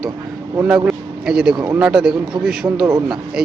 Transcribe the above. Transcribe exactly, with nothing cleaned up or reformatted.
ওড়নাগুলো এই যে দেখুন, ওড়নাটা দেখুন, খুবই সুন্দর ওড়না। এই।